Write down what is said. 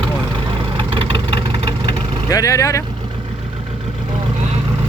เดี๋ยวเดี๋ยวเดี๋ยวเดี๋ยว